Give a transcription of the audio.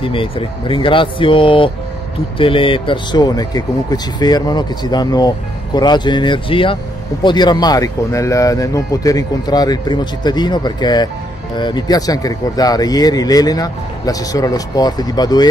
Metri. Ringrazio tutte le persone che comunque ci fermano, che ci danno coraggio e energia. Un po' di rammarico nel non poter incontrare il primo cittadino, perché mi piace anche ricordare ieri l'Elena, l'assessore allo sport di Badoere.